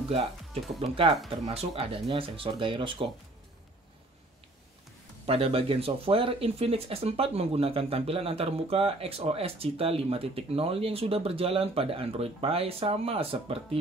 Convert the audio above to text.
Juga cukup lengkap, termasuk adanya sensor gyroskop. Pada bagian software, Infinix S4 menggunakan tampilan antarmuka XOS Cita 5.0 yang sudah berjalan pada Android Pie sama seperti